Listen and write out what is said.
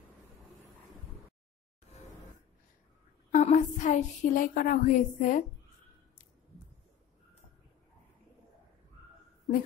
আমার সাইড সেলাই করা হয়েছে।